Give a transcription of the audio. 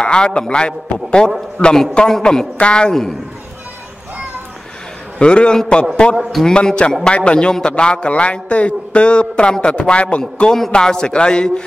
ឲ្យតម្លៃពុទ្ធដំកង់ដំកើងរឿងពពុទ្ធមិនចាំបាច់ដល់ញោមទៅដល់កន្លែងទេទើបត្រឹមតែថ្វាយបង្គំដោយសេចក្តី។